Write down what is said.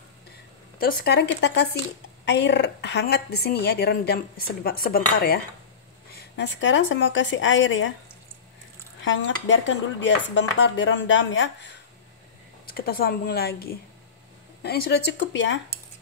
Terus sekarang kita kasih air hangat di sini ya, direndam sebentar ya. Nah, sekarang saya mau kasih air ya. Hangat, biarkan dulu dia sebentar direndam ya. Terus kita sambung lagi. Nah, ini sudah cukup ya.